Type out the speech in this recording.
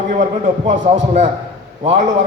వర్గం అంటే ఒప్పుకోవాల్సిన అవసరం లే. వాళ్ళు.